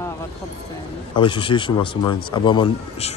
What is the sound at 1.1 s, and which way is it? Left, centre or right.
Speech, centre.